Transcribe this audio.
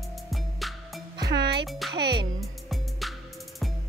Pie pen.